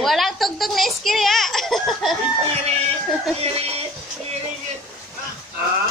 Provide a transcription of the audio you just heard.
Walang tugtog na iskiri, ah.